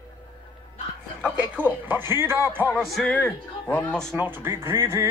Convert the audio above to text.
Okay, cool. But heed our policy. One must not be greedy.